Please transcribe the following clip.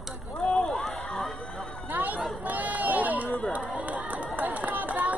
Nice play. Good job, Bella.